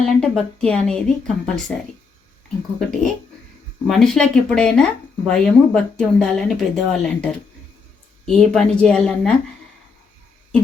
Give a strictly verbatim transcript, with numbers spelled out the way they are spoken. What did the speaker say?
అంటే భక్తి అనేది కంపల్సరీ. ఇంకొకటి, మనుషులకు ఎప్పుడైనా భయము భక్తి ఉండాలని పెద్దవాళ్ళు అంటారు. ఏ పని చేయాలన్నా.